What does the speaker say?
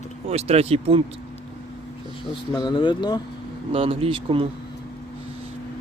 Ось третій пункт. Щас, мене не видно. На англійському.